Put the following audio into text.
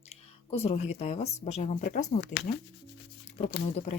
Козороги, вітаю вас! Бажаю вам прекрасного тижня. Пропоную до перегляду.